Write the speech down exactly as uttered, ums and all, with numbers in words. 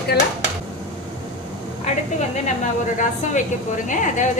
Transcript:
அடுத்து வந்து நம்ம ஒரு ரசம் வைக்க போகிறோங்க. அதாவது.